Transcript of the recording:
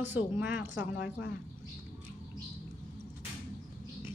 สูงมาก200กว่า